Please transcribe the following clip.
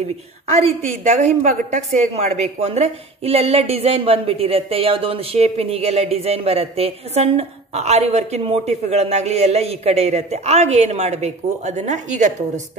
ಆ ರೀತಿ ಇದ್ದಾಗ ಹಿಂಭಾಗ ಟಕ್ಸ್ ಹೇಗೆ ಮಾಡಬೇಕು ಅಂದರೆ ಇಲ್ಲೆಲ್ಲ ಡಿಸೈನ್ ಬಂದ್ಬಿಟ್ಟಿರತ್ತೆ, ಯಾವುದೋ ಒಂದು ಶೇಪಿನ ಹೀಗೆಲ್ಲ ಡಿಸೈನ್ ಬರುತ್ತೆ, ಸಣ್ಣ ಆರಿ ವರ್ಕಿನ ಮೋಟಿಫ್ಗಳನ್ನಾಗಲಿ ಎಲ್ಲ ಈ ಕಡೆ ಇರುತ್ತೆ. ಆಗ ಏನು ಮಾಡಬೇಕು ಅದನ್ನ ಈಗ ತೋರಿಸ್ತೇನೆ.